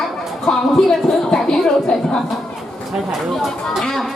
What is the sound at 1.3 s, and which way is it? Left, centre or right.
Speech, centre.